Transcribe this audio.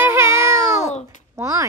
Help! Why?